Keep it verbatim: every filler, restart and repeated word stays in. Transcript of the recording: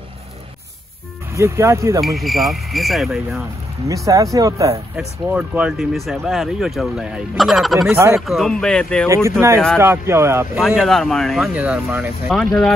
ये क्या चीज है मुंशी साहब? मिसा है भाई जान। मिसा ऐसे होता है? एक्सपोर्ट क्वालिटी मिसा है, बाहर यो चल रहा है। मिसा दुम्बे ते ये कितना स्टॉक किया हुआ है आपने? पाँच हजार माने। पाँच हजार माने। पाँच हजार।